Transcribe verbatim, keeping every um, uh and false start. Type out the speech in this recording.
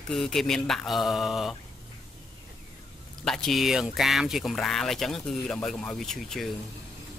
គឺគេមានដាក់អឺដាក់ជាអង្កាមជាកម្រាលអីចឹងគឺដើម្បីកុំឲ្យវាឈឺជើង។